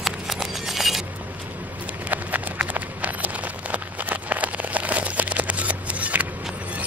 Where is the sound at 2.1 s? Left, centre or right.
Right.